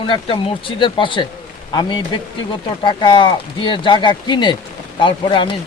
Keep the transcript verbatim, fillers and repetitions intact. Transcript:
একটা মসজিদের পাশে আমি ব্যক্তিগত টাকা দিয়ে জায়গা কিনে তারপরে আমি।